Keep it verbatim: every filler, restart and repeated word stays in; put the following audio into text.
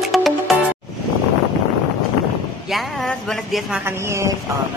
Yes! Buenos dias mga kamigs! Oh,